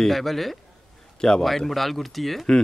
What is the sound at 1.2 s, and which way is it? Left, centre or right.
Speech, centre.